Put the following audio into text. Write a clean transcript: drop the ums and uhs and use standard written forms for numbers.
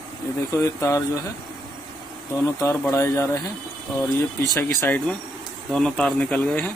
ये देखो, ये तार जो है दोनों तार बढ़ाए जा रहे हैं और ये पीछे की साइड में दोनों तार निकल गए हैं।